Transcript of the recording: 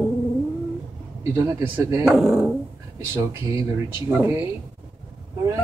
You don't like to sit there? It's okay, very cheap, okay? Alright.